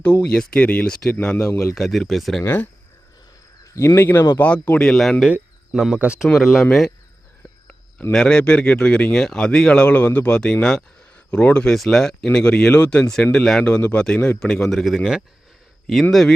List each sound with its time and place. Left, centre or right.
0.0 s speech: left
0.9 s speech: centre
1.1 s speech: left
1.4 s a man's voice: left
1.7 s speech: centre
2.4 s a man's voice: left
3.6 s speech: left
4.4 s speech: left
4.9 s speech: centre
8.1 s speech: centre